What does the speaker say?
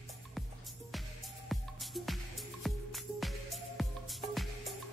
(no speech)